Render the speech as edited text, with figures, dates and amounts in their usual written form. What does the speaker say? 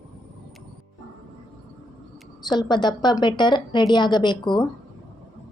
ಸ್ವಲ್ಪ ದಪ್ಪ ಬೆಟರ್ ರೆಡಿಯಾಗಬೇಕು.